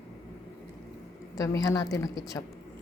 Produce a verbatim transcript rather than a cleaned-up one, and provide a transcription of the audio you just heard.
Damihan natin ng ketchup.